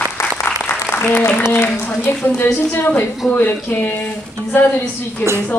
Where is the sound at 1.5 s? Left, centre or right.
Left.